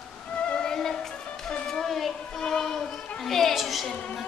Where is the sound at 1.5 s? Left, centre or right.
Centre.